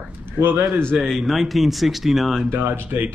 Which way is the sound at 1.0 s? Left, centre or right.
Centre.